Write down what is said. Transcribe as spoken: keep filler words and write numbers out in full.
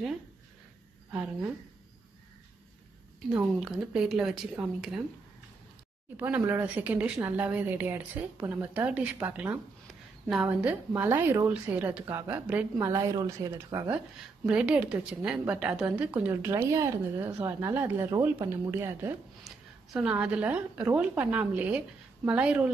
பாருங்கள், நான் உங்களுக்கு வந்து பிளேட்டில் வச்சு காமிக்கிறேன். இப்போ நம்மளோட செகண்ட் டிஷ் நல்லாவே ரெடி ஆகிடுச்சு. இப்போ நம்ம தேர்ட் டிஷ் பார்க்கலாம். நான் வந்து மலாய் ரோல் செய்கிறதுக்காக, bread Malay role செய்கிறதுக்காக ப்ரெட் எடுத்து வச்சுருந்தேன். பட் அது வந்து கொஞ்சம் ட்ரையாக இருந்தது. ஸோ அதனால் அதில் ரோல் பண்ண முடியாது. ஸோ நான் அதில் ரோல் பண்ணாமலே மலாய் ரோல்.